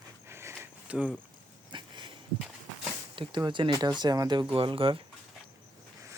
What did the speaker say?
তো দেখতে পাচ্ছেন এটা হচ্ছে আমাদের গোয়াল ঘর।